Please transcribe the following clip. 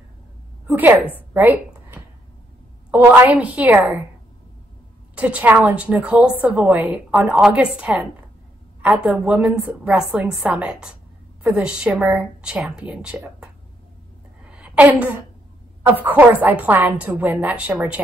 Who cares, right? Well, I am here to challenge Nicole Savoy on August 10th at the Women's Wrestling Summit for the Shimmer Championship. And of course, I plan to win that Shimmer